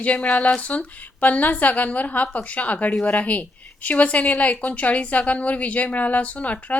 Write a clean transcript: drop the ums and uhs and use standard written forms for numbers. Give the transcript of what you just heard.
विजय मिळाला असून 50 जागांवर हा पक्ष आघाडीवर आहे. शिवसेनेला 39 जागांवर विजय मिळाला असून 18.